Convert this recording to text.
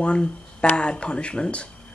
One bad punishment.